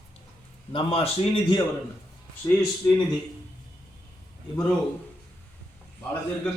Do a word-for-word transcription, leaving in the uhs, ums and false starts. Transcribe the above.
ನಮ್ಮ ಶ್ರೀನಿಧಿ ಅವರನ್ನು, ಶ್ರೀ ಶ್ರೀನಿಧಿ ಇವರು ಬಹಳ ದೀರ್ಘ.